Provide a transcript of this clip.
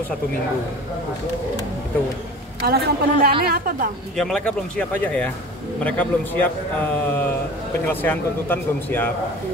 Satu minggu. Itu. Alasan penundaannya apa, Bang? Ya mereka belum siap aja ya. Mereka belum siap, penyelesaian tuntutan belum siap.